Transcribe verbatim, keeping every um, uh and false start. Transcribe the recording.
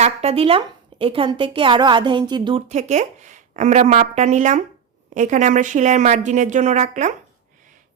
দাগটা দিলাম, এখান থেকে আরও আধা ইঞ্চি দূর থেকে আমরা মাপটা নিলাম। এখানে আমরা সেলাইয়ের মার্জিনের জন্য রাখলাম।